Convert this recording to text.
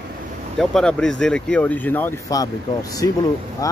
Até o para-brisa dele aqui é original de fábrica, ó. Símbolo